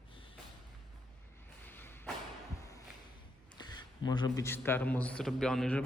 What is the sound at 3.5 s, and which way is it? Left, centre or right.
Speech, centre.